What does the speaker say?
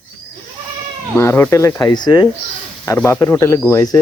মার হোটেলে খাইছে আর বাপের হোটেলে ঘুমাইছে।